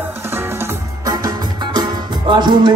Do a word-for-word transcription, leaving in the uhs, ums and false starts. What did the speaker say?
La journée.